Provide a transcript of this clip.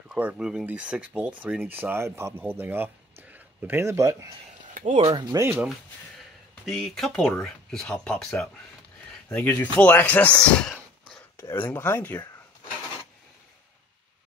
Requires moving these 6 bolts, 3 on each side, and popping the whole thing off. The pain in the butt. Or many of them, the cup holder just pops out. And that gives you full access to everything behind here.